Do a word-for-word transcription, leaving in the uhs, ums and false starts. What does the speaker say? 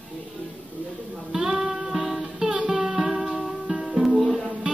Kò yẹ kó máa lọ.